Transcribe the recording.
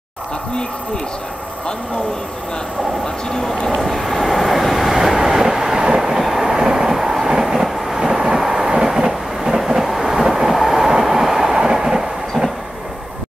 各駅停車飯能行きが8両編成で。